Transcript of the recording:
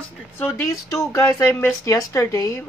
So these two guys I missed yesterday.